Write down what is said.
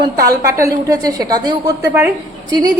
তাল পাটালি উঠেছে সেটা দিয়েও করতে পারেন, চিনি।